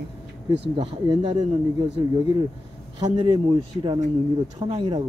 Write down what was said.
그렇습니다. 옛날에는 이것을 여기를 하늘의 못이라는 의미로 천왕이라고.